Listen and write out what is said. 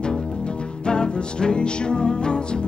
My frustrations.